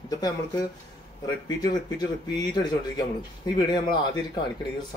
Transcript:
ഇതിപ്പോ നമ്മൾക്ക് repeat repeat repeat അടിച്ചുകൊണ്ടിരിക്കുക. നമ്മൾ ഈ വീഡിയോ നമ്മൾ ആദ്യം കാണിക്കണ ഈ ഒരു.